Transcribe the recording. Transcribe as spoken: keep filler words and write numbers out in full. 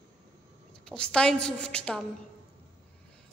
Powstańców czy tam.